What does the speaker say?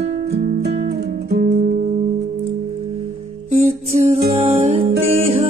इतलाती।